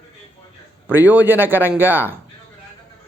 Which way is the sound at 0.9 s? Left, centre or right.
Centre.